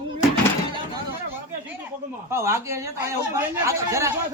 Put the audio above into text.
હા, વાગે છે તો અહીંયા ઊભા. આ તો જરા.